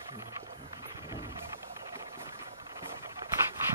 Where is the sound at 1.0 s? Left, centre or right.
Right.